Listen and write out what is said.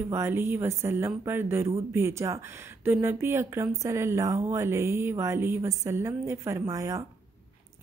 वसल्लम पर दरूद भेजा तो नबी अकरम सल्लल्लाहु अलैहि वसल्लम ने फरमाया।